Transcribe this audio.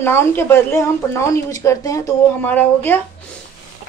Noun के बदले हम प्रोनाउन यूज करते हैं तो वो हमारा हो गया।